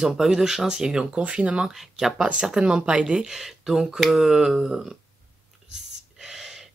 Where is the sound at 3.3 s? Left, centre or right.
Centre.